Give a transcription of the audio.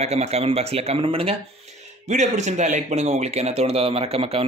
மறக்காம கமெண்ட் பாக்ஸில் கமெண்ட் பண்ணுங்கள். வீடியோ பிடிச்சிருந்தா லைக் பண்ணுங்கள். உங்களுக்கு என்ன தோணுதோ அதை மறக்காம கமெண்ட்.